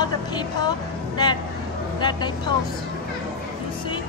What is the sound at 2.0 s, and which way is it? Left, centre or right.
Speech, centre.